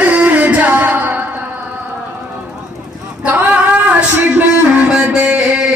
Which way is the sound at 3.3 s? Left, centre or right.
Right.